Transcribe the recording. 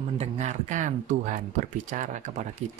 Mendengarkan Tuhan berbicara kepada kita.